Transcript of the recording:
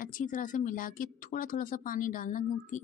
अच्छी तरह से मिला के थोड़ा थोड़ा सा पानी डालना, क्योंकि।